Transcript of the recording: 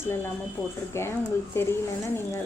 இல்லாமல் போட்டிருக்கேன். உங்களுக்கு தெரியலன்னா நீங்கள்.